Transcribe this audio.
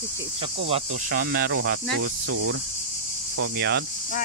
Csak óvatosan, mert rohadtul szúr. Fogjad.